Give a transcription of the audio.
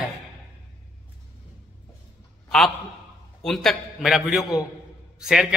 आप उन तक मेरा वीडियो को शेयर।